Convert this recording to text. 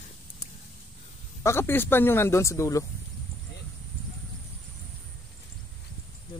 Baka pispan yung nandun sa dulo.